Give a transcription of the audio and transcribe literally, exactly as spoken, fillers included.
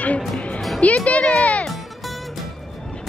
You did it!